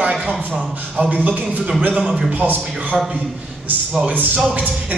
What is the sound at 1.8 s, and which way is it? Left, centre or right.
Speech, right.